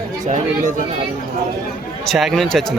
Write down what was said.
చాకి నుంచి వచ్చిన.